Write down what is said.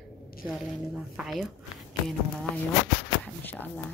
Kii alla inagu anfacayo walaalahayo. Waxaan insha Allah.